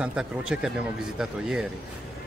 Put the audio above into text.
Santa Croce che abbiamo visitato ieri.